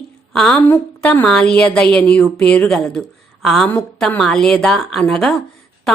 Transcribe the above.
ఆముక్త మాల్యదయనియు పేరు గలదు. ఆముక్త మాల్యద అనగా.